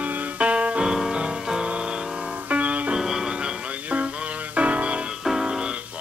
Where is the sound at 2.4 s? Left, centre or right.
Right.